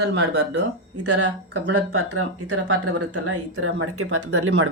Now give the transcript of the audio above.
ಮಾಡಬಾರ್ದು. ಈ ಥರ ಕಬ್ಬಿಣದ ಪಾತ್ರ, ಈ ಥರ ಪಾತ್ರೆ ಬರುತ್ತಲ್ಲ, ಈ ಥರ ಮಡಕೆ ಪಾತ್ರದಲ್ಲಿ ಮಾಡಬೇಕು.